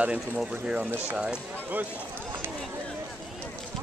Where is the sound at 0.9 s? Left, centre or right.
Right.